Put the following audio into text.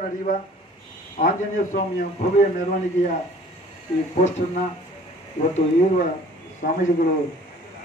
ನಡೆಯುವ ಆಂಜನೇಯ ಸ್ವಾಮಿಯ ಭವ್ಯ ಮೆರವಣಿಗೆಯ ಈ ಪೋಸ್ಟರ್ನ ಇವತ್ತು ಇರುವ ಸ್ವಾಮೀಜಿಗಳು.